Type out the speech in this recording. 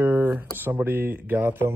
Somebody got them.